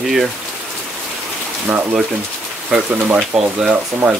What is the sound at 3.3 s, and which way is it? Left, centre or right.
Speech, centre.